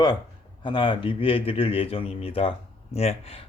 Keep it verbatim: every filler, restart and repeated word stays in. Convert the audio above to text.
하나 리뷰해 드릴 예정입니다. 예.